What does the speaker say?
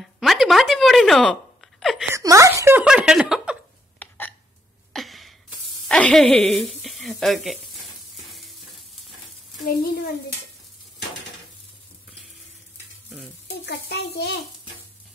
மாத்தி மாத்தி போடணும், மாத்தி போடணும். ஓகே, வெளியில வந்துச்சு. கட்டாயே.